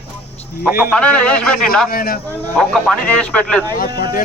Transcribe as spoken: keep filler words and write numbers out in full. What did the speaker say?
ఒక్క పని అయినా చేసి పెట్టిండా? ఒక్క పని చేసి పెట్టలేదు.